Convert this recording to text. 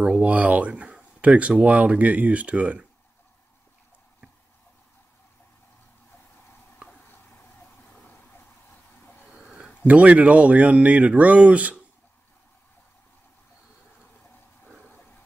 A while. It takes a while to get used to it. Deleted all the unneeded rows.